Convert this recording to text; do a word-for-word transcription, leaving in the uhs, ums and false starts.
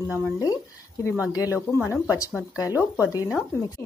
ఉందామండి. ఇవి మగ్గేలోపు మనం పచ్చిమిరపకాయలు, పుదీనా మిక్సీ.